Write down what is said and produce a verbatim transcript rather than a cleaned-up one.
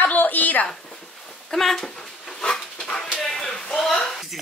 Pablo Ira. Kom maar. Ziet.